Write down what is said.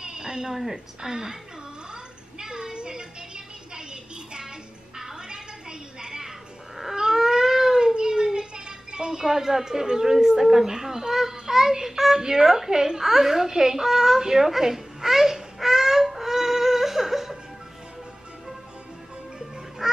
I know it hurts. I know. No, solo quería mis galletitas. Ahora nos ayudará. Oh God, that tape is really stuck on you, huh? You're okay. You're okay. You're okay.